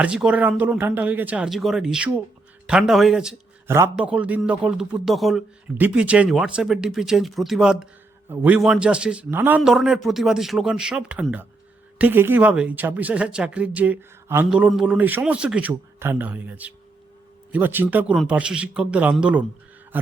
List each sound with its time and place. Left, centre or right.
0.0 s a man's voice: centre